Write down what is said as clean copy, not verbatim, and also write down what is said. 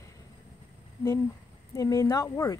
They may not work.